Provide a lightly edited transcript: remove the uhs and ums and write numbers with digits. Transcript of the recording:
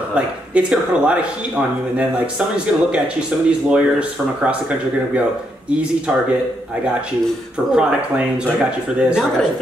Like, it's going to put a lot of heat on you, and then like somebody's going to look at you, some of these lawyers from across the country are going to go, easy target, I got you for product claims, or I got you for this. Now that I